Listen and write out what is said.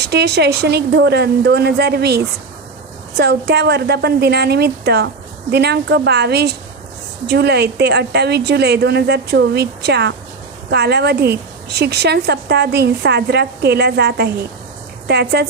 राष्ट्रीय शैक्षणिक धोरण 2020 चौथ्या वर्धापन दिनानिमित्त दिनांक 22 जुलै ते 28 जुलै 2024च्या कालावधीत शिक्षण सप्ताह दिन साजरा केला जात आहे. त्याचाच.